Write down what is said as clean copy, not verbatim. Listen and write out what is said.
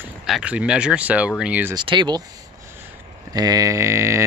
Actually measure, so we're gonna use this table. And